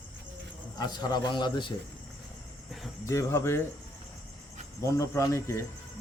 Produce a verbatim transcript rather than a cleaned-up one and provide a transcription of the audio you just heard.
আর সারা বাংলাদেশে যেভাবে বন্যপ্রাণীকে।